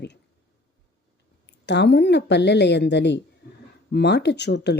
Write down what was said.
తామున్న పల్లెలయందలి మాటుచోటుల.